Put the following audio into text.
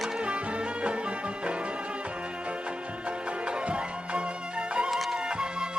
(no speech)